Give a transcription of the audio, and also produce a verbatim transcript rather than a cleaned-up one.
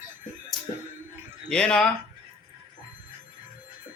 ಏನೋ?